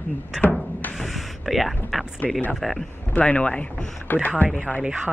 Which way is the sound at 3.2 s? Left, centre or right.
Left.